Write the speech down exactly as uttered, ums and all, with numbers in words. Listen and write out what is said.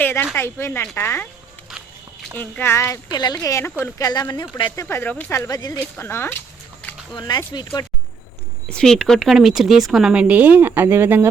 లేదంట, అయిపోయిందంట. ఇంకా పిల్లలకి ఏమైనా కొనుక్కెళ్దామని ఇప్పుడైతే పది రూపాయలు సల్బజ్జీలు తీసుకున్నాం. ఉన్నాయి స్వీట్ కొట్టు. స్వీట్ కొట్టుకాడ మిక్చర్ తీసుకున్నామండి. అదేవిధంగా.